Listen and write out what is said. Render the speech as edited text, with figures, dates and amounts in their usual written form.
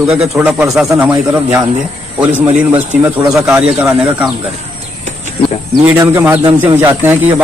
होगा कि थोड़ा प्रशासन हमारी तरफ ध्यान दे और इस मलिन बस्ती में थोड़ा सा कार्य कराने का काम करे। मीडियम के माध्यम से हम चाहते हैं कि ये।